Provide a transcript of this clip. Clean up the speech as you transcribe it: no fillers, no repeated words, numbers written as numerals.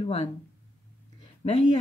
1. ما هي؟